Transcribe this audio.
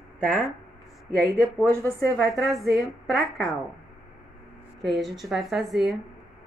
Tá? E aí, depois você vai trazer pra cá, ó. Que aí a gente vai fazer.